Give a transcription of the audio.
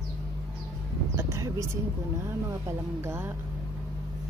At harvestin ko na mga palangga.